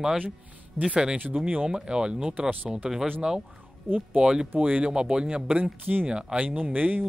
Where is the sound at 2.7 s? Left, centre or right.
Centre.